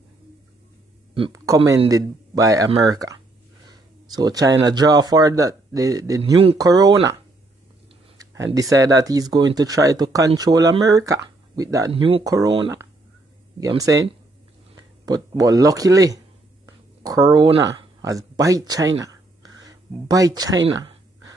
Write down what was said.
Commended by America. So China draw for that the new corona and decide that he's going to try to control America with that new corona. You get what I'm saying? But luckily, corona has bite China. Bite China.